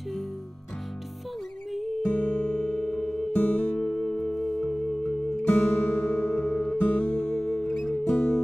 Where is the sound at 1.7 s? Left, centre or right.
Centre.